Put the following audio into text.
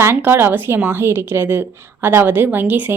PAN card அவசியமாக இருக்கிறது. அதாவது வங்கி.